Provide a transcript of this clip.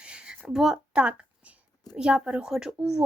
Бо так, я переходжу у.